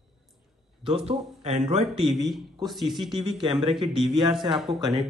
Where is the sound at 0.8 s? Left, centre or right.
Centre.